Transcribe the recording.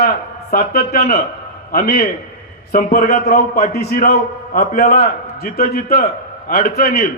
सातत्यानं आम्ही संपर्कात राहू, पाठीशी राहू. आपल्याला जिथं जिथं अडचण येईल.